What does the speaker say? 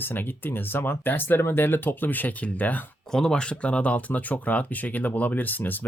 Gittiğiniz zaman derslerimi derli toplu bir şekilde konu başlıkları adı altında çok rahat bir şekilde bulabilirsiniz.